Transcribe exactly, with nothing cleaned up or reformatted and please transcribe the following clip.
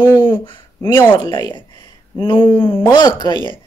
Nu miorlăie, nu măcăie.